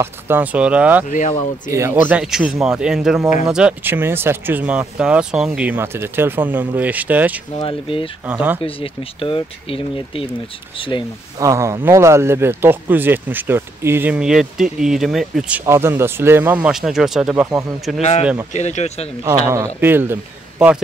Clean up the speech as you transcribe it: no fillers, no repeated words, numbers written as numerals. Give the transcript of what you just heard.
Baxdıqdan sonra real alıcıya oradan 200 manat endirim olunacaq. 2800 manat da son qiymətidir. Telefon nömrə eşidək. 051 974 27 23 Süleyman. Aha, 051 974 27 23 adın da Süleyman. Maşına görsədə baxmaq mümkündür Süleyman. Elə görsədim. Aha, bildim.